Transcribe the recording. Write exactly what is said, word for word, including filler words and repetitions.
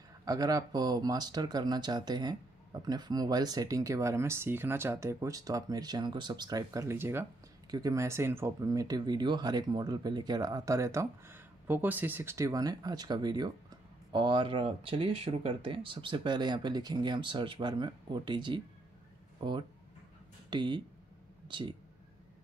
अगर आप मास्टर करना चाहते हैं, अपने मोबाइल सेटिंग के बारे में सीखना चाहते हैं कुछ, तो आप मेरे चैनल को सब्सक्राइब कर लीजिएगा, क्योंकि मैं ऐसे इन्फॉर्मेटिव वीडियो हर एक मॉडल पे लेकर आता रहता हूँ। पोको C sixty one है आज का वीडियो और चलिए शुरू करते हैं। सबसे पहले यहाँ पे लिखेंगे हम सर्च बार में O T G O T G.